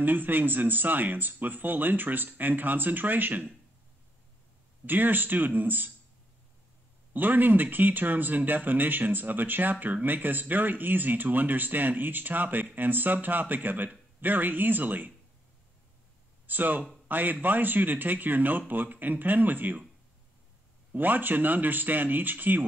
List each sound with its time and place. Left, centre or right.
0.0 s speech: right
4.8 s speech: right
7.2 s speech: right
16.4 s speech: right
20.9 s speech: right